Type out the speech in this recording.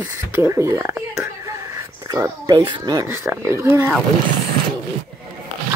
Scary up. They got a basement and stuff. You can always see.